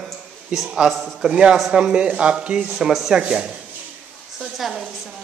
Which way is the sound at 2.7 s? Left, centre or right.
Centre.